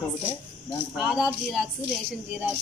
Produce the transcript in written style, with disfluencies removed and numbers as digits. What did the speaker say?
Aadhaar xerox, ration xerox.